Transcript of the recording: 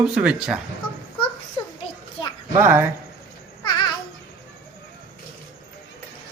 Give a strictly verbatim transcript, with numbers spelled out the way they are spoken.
खूप शुभेच्छा. खूप खूप शुभेच्छा. बाय. बाय.